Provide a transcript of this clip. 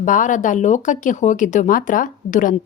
ಬಾರದ ಲೋಕಕ್ಕೆ ಹೋಗಿದ್ದು ಮಾತ್ರ ದುರಂತ.